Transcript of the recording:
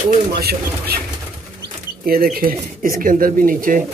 ओए माशाल्लाह माशाल्लाह, ये देखें इसके अंदर भी नीचे।